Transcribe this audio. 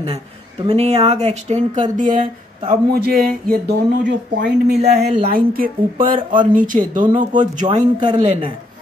तो मैंने ये आर्क एक्सटेंड कर दिया है। तो अब मुझे ये दोनों जो पॉइंट मिला है लाइन के ऊपर और नीचे, दोनों को ज्वाइन कर लेना है।